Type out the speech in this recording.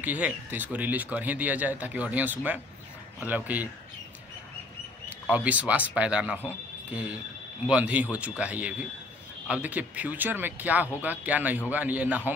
है तो इसको रिलीज कर ही दिया जाए ताकि ऑडियंस में मतलब कि अविश्वास पैदा ना हो कि बंद ही हो चुका है ये भी। अब देखिए फ्यूचर में क्या होगा क्या नहीं होगा ये ना हम।